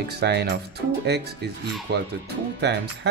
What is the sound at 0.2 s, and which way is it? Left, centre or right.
Speech, right.